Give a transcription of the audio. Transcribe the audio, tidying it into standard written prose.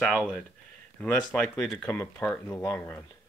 Solid and less likely to come apart in the long run.